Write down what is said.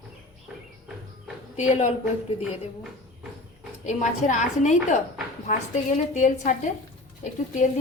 তেল অল্প একটু দিয়ে দেব। এই মাছের আঁচ নেই তো, ভাজতে গেলে তেল ছাটে, একটু তেল।